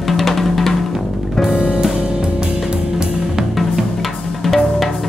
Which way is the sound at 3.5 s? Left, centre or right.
Centre.